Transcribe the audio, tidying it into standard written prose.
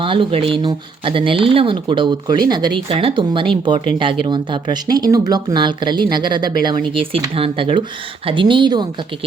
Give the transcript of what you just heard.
ಸವಾಲುಗಳೇನು, ಅದನ್ನೆಲ್ಲವನ್ನು ಕೂಡ ಓದ್ಕೊಳ್ಳಿ. ನಗರೀಕರಣ ತುಂಬಾ ಇಂಪಾರ್ಟೆಂಟ್ ಆಗಿರುವಂತಹ ಪ್ರಶ್ನೆ. ಇನ್ನು ಬ್ಲಾಕ್ 4ರಲ್ಲಿ ನಗರದ ಬೆಳವಣಿಗೆ ಸಿದ್ಧಾಂತಗಳು 15 ಅಂಕಕ್ಕೆ.